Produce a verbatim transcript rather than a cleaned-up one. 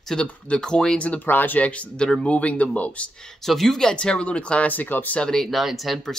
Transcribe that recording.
to the, the coins and the projects that are moving the most. So if you've got Terra Luna Classic up seven, eight, nine, ten percent,